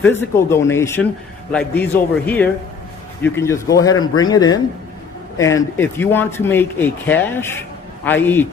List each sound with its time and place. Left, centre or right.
0.0 s speech: centre